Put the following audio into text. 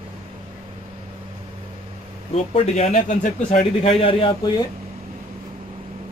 Proper designer concept की साड़ी दिखाई जा रही है आपको ये।